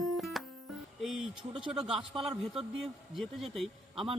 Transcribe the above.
এই ছোট ছোট গাছপালার ভেতর দিয়ে যেতে যেতেই আমার